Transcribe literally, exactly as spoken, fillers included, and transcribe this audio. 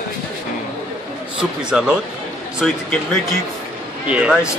Soup is a lot, so it can make it Yeah. the rice.